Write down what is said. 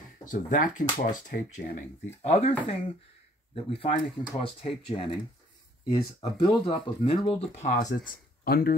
So that can cause tape jamming. The other thing that we find that can cause tape jamming is a buildup of mineral deposits under